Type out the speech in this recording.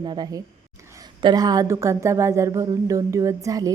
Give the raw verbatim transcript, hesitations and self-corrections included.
आहे. तर हा दुकानचा बाजार भरून दोन दिवस झाले.